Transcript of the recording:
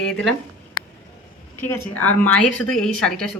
দিয়ে দিলাম, ঠিক আছে। আর মায়ের শুধু এই শাড়িটা।